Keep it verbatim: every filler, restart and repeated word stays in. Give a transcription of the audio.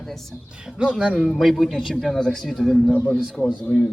Одеса. Ну, на майбутніх чемпіонатах світу він обов'язково завоює.